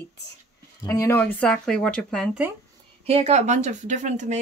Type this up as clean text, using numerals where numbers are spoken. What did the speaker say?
And you know exactly what you're planting. Here I got a bunch of different tomatoes.